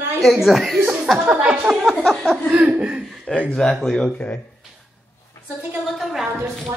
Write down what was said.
Exactly. She's gonna like it. Exactly. Okay. So take a look around. There's one.